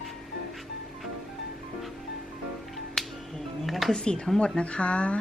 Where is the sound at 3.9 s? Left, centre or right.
Left.